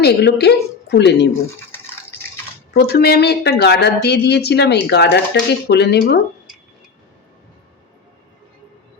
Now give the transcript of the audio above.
এগুলোকে খুলে নেব। প্রথমে আমি একটা গার্ডার দিয়ে দিয়েছিলাম, এই গার্ডারটাকে খুলে নেব।